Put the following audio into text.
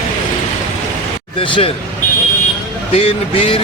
দেশের তিন বীর।